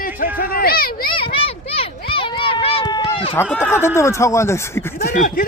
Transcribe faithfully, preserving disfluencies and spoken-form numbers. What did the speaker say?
천천히. 자꾸 똑같은 데만 차고 앉아있으니까 지금.